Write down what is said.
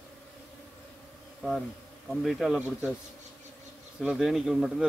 பாருங்க, கம்ப்ளீட்டாக எல்லாம் பிடிச்சாச்சு. சில தேனீக்கள் மட்டும்தான்.